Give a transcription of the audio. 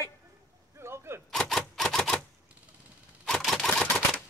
Dude, all good.